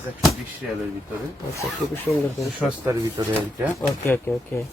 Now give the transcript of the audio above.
120 রিয়ালের ভিতরে। আচ্ছা, খুবই সুন্দর কিন্তু। সস্তার ভিতরে এটা। ওকে ওকে ওকে।